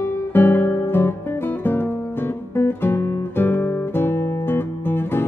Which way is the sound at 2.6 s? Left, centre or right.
Left.